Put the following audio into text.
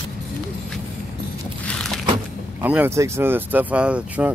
I'm going to take some of the stuff out of the trunk.